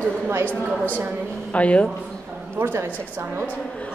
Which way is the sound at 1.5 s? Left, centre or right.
Left.